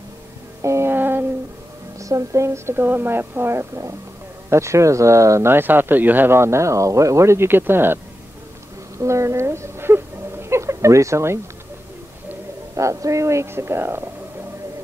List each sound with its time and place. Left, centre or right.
0.6 s music: right
0.9 s a sound: right
2.0 s speech: right
5.5 s speech: right
6.3 s speech: right
8.9 s a sound: right
12.7 s speech: right